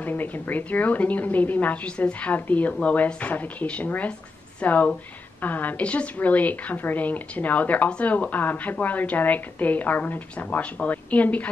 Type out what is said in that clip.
They can breathe through. The Newton Baby mattresses have the lowest suffocation risks, so it's just really comforting to know. They're also hypoallergenic. They are 100% washable. And because